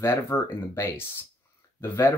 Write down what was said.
Vetiver in the base. The vetiver